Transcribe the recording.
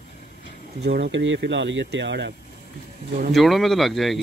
जोड़ों के लिए फ़िलहाल ये तैयार है। जोड़ों में तो लग जाएगी।